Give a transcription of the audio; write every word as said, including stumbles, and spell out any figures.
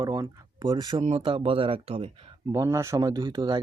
One, পরিচ্ছন্নতা বজায় রাখতে হবে। বন্যার সময় দূষিত জায়গা।